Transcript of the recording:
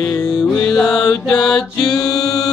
Without you.